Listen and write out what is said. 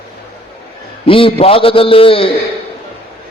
ಈ ಭಾಗದಲ್ಲಿ.